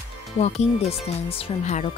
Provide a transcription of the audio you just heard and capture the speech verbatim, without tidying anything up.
Walking distance from Harukas.